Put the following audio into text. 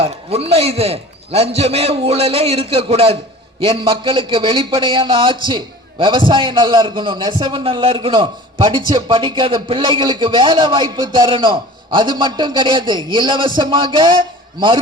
உண்மை இது. லஞ்சமே ஊழலே இருக்கக்கூடாது. என் மக்களுக்கு வெளிப்படையான ஆட்சி, விவசாயம் நல்லா இருக்கணும், நெசவு நல்லா இருக்கணும், படிச்ச படிக்காத பிள்ளைகளுக்கு வேலை வாய்ப்பு தரணும். அது மட்டும் கிடையாது, இலவசமாக.